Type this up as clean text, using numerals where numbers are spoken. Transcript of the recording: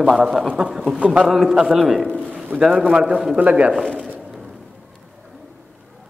मारा था, उनको मारना नहीं था असल में, वो जानवर को मारते उनको लग गया था।